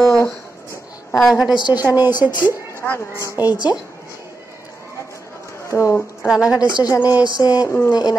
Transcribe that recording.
রানাঘাট স্টেশনে এসেছি, এই যে। তো রানাঘাট স্টেশনে এসে।